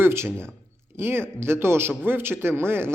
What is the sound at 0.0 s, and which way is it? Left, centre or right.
A man's voice, right.